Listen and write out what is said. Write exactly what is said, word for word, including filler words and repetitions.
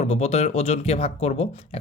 বোতলের ওজনকে ভাগ করব।